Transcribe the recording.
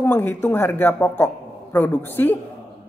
Menghitung harga pokok produksi.